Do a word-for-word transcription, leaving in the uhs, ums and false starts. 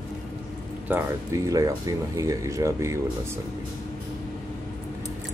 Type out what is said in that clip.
تاع ال D ليعطينا هي إيجابي ولا سلبي.